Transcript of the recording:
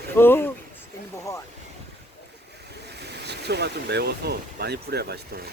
In Bohol. 식초가 좀 매워서 많이 뿌려야 맛있더라고요.